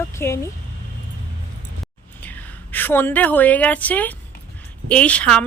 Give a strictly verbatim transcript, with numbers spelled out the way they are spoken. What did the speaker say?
খেয়ে নি। সন্ধে হয়ে গেছে। এই সামনে।